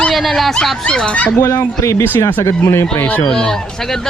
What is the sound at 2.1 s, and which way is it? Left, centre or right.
Speech, left.